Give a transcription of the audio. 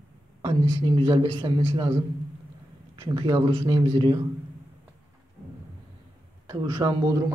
Annesinin güzel beslenmesi lazım. Çünkü yavrusunu emziriyor. Tabii şu an Bodrum.